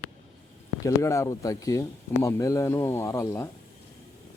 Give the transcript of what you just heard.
ಕೆಳಗಡೆ ಹಾರುತ್ತೆ ಅಕ್ಕಿ, ತುಂಬ ಮೇಲೇನೂ ಹಾರಲ್ಲ.